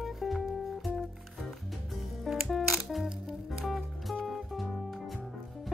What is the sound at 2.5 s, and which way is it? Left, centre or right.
Music, centre.